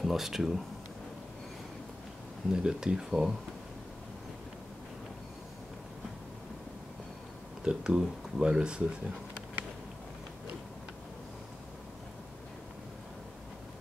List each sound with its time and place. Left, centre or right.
0.0 s speech: centre
2.5 s speech: centre
7.6 s speech: centre